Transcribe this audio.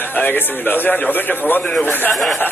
알겠습니다. 사실 한 8개 더 만들려고 했는데.